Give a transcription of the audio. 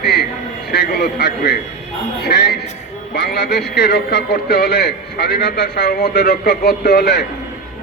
সেগুলো থাকবে। সেই বাংলাদেশকে রক্ষা করতে হলে, স্বাধীনতা সার্বভৌমত্ব রক্ষা করতে হলে।